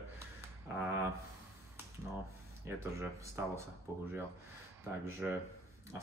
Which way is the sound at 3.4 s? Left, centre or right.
Centre.